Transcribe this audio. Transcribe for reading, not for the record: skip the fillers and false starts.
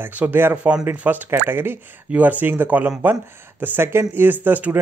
So they are formed in first category. You are seeing the column 1. The second is the student.